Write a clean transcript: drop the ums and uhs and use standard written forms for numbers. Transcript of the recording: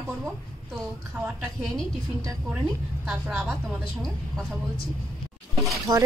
করব। তো খাবারটা খেয়ে নিই, টিফিনটা করে নিই, তারপর আবার তোমাদের সঙ্গে কথা বলছি। ঘরে।